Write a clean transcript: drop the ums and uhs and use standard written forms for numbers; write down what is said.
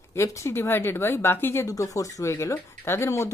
F3 divided by বাকি যে দুটো ফোর্স রয়ে গেল তাদের মধ্যে।